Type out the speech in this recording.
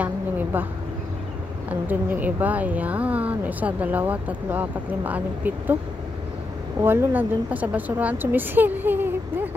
Yan yung iba. Andun yung iba. Ayan. Isa, dalawa, tatlo, apat, lima, anim, pito. Walo nandun pa sa basurahan sumisilip.